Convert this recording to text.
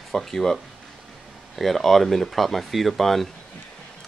Fuck you up. I got an ottoman to prop my feet up on.